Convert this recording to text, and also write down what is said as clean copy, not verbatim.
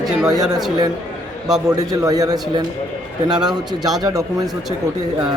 যে লয়াররা ছিলেন বা বোর্ডের যে লয়াররা ছিলেন, তেনারা হচ্ছে যা যা ডকুমেন্টস হচ্ছে কোর্টে।